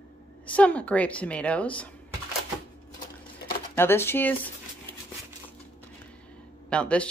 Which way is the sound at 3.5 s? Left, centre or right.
Centre.